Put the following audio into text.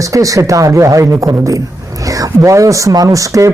সেটা আগে হয়নি কোনোদিন। বয়স মানুষকে।